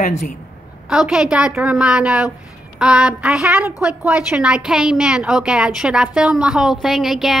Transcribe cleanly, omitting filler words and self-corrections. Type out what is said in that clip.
Benzene. Okay, Dr. Romano. I had a quick question. I came in. Okay, should I film the whole thing again?